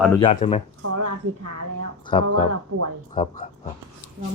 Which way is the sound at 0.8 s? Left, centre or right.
Right.